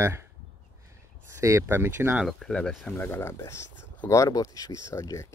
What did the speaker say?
Szépen mit csinálok? Leveszem legalább ezt. A garbot is vissza a jack.